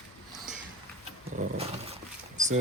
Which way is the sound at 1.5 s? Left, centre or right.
Centre.